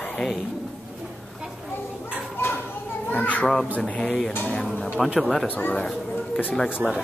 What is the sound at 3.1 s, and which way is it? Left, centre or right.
Speech, left.